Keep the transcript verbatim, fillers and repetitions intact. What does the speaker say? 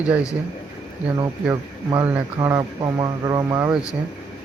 જાય છે, જેનો ઉપયોગ માલને ખાણ આપવામાં કરવામાં આવે છે.